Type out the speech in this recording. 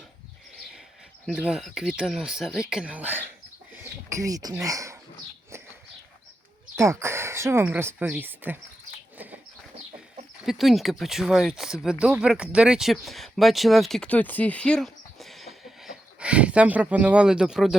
Два квітоноса викинула. Квітне. Так, що вам розповісти? Пітуньки почувають себе добре. До речі, бачила в Тіктоці ефір. Там пропонували до продажу.